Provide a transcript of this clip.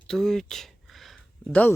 Тують.